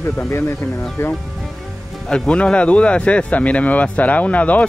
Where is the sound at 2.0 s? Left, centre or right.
Centre.